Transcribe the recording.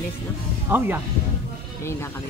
No? Oh, yeah. Ngayon lang kami.